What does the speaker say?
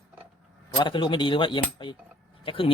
เพราะว่าถ้าขึ้นรูปไม่ดีหรือว่าเอียงไปแค่ครึ่ง